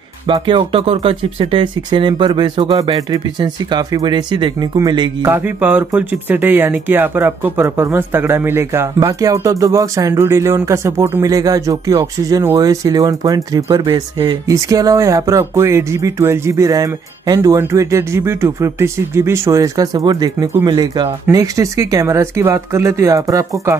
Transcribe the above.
बाकी octa core का chipset है, 6 nm पर बेस होगा। बैटरी एफिशिएंसी काफी बढ़िया सी देखने को मिलेगी। काफी पावरफुल चिपसेट है, यानी कि यहाँ पर आपको परफॉर्मेंस तगड़ा मिलेगा। बाकी out of the box Android 11 का सपोर्ट मिलेगा, जो कि ऑक्सीजन OS 11.3 पर बेस है। इसके अलावा यहाँ पर आपको 8 GB, 12 GB RAM and 128 GB, 256 GB storage का सपोर्ट देखने को मिलेगा। नेक्स्ट इसके कैमरास की बात कर ले तो यहाँ पर आपको काफी